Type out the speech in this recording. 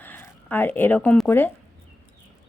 আর এরকম করে।